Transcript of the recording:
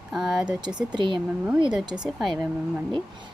అది వచ్చేసి 3 mm, ఇది వచ్చేసి 5 mm అండి.